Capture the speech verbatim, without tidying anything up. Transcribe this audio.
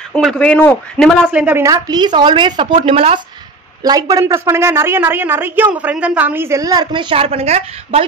உங்களுக்கு வேணும் நிமலாஸ்லேருந்து அப்படின்னா please always support Nimalas. Like button press பண்ணுங்க. நிறைய நிறைய நிறைய உங்க friends and families எல்லாருக்குமே ஷேர் பண்ணுங்க. பல்க்.